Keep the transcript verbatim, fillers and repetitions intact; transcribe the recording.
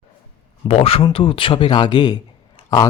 বসন্ত উৎসবের আগে।